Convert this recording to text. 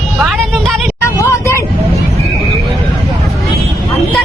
వాడని ఉండాలి. అందరు.